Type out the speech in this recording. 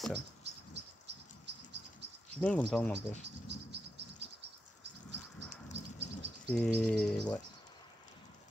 Je suis bien content, n'empêche. C'est... Ouais.